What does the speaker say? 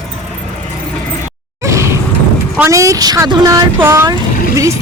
অনেক সাধনার পর ব্রিজ।